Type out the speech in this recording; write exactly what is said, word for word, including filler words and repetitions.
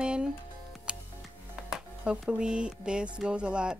Hopefully this goes a lot